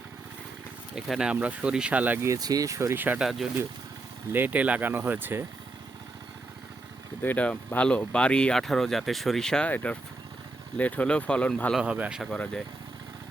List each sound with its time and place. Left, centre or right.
0.9 s speech: centre
1.3 s speech: centre
2.1 s speech: right
2.4 s speech: right
2.9 s speech: right
3.2 s speech: centre
4.3 s speech: right
7.2 s speech: left
8.6 s speech: centre
9.6 s speech: left
11.8 s a man's voice: centre
12.3 s speech: centre